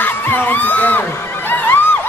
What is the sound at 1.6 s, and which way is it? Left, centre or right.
Music, left.